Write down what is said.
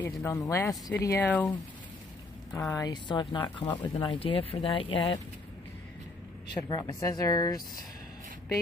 On the last video, I still have not come up with an idea for that yet. Should have brought my scissors.